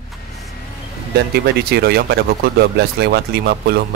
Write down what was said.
Dan tiba di Ciroyom pada pukul 12.50.